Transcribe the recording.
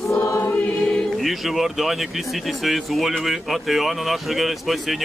Иже в Иордане креститися изволивый от Иоанна нашего ради спасения.